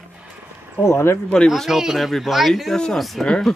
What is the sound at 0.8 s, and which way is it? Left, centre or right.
Speech, left.